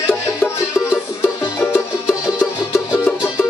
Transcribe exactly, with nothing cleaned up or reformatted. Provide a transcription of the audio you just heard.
Mesma emoção.